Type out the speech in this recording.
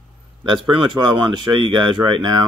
That's pretty much what I wanted to show you guys right now.